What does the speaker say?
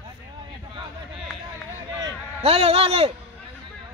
Dale, dale.